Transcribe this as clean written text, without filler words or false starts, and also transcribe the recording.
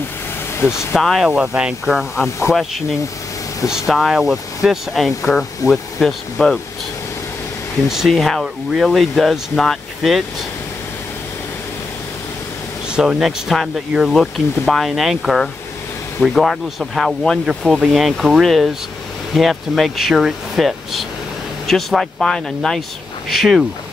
The style of anchor, I'm questioning the style of this anchor with this boat. You can see how it really does not fit. So next time that you're looking to buy an anchor, regardless of how wonderful the anchor is, you have to make sure it fits. Just like buying a nice shoe.